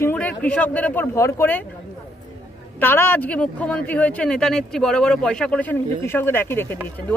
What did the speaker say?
সিঙ্গুরের কৃষকদের ওপর ভর করে তারা আজকে মুখ্যমন্ত্রী হয়েছে, নেতা নেত্রী বড় বড় পয়সা করেছেন, কিন্তু কৃষকদের একই রেখে দিয়েছেন।